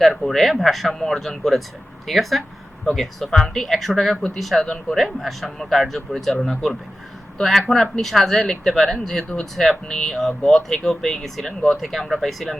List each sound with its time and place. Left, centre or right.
0.0 s speech: centre
4.6 s speech: centre
4.9 s speech: centre